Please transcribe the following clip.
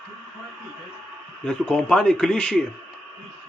Neyse Kompany, Clichy.